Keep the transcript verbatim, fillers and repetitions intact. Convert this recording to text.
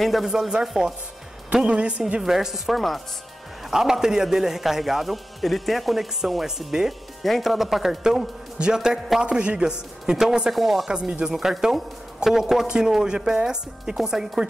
Ainda visualizar fotos. Tudo isso em diversos formatos. A bateria dele é recarregável, ele tem a conexão U S B e a entrada para cartão de até quatro gigas. Então você coloca as mídias no cartão, colocou aqui no G P S e consegue curtir.